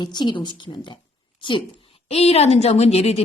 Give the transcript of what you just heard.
대칭 이동시키면 돼. 즉 A라는 점은 예를